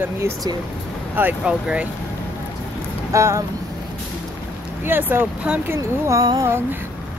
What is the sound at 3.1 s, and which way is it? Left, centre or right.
Speech, right.